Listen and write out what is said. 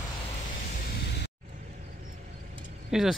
Here's a